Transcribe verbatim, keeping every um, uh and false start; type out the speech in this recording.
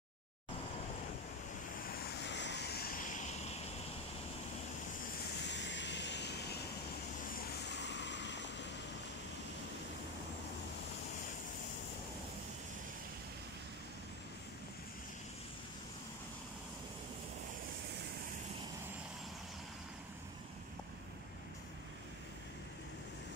(no speech)